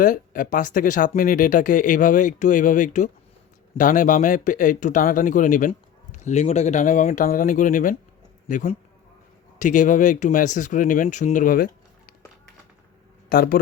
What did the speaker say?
5 থেকে 7 মিনিট এটাকে এইভাবে একটু ডানে বামে একটু টানাটানি করে নেবেন, লিঙ্গটাকে ডানে বামে টানাটানি করে নেবেন। দেখুন, ঠিক এইভাবে একটু ম্যাসেজ করে নেবেন সুন্দরভাবে। তারপর।